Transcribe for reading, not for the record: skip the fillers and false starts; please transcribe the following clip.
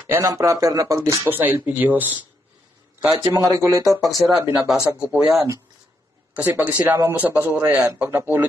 Yan ang proper na pag-dispose ng LPG hose. Kahit yung mga regulator, pag sira, binabasag ko po yan. Kasi pag sinama mo sa basura yan, pag napulot